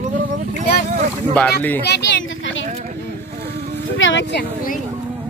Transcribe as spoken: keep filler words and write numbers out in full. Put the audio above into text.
बारलि।